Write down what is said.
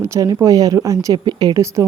చనిపోయారు అని చెప్పి ఏడుస్తూ.